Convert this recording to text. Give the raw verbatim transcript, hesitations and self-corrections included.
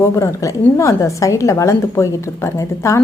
கோபுரம் இருக்குல்ல, இன்னும் அந்த சைடில் வளர்ந்து போய்கிட்டு இருக்கு பாருங்க. இது தான்.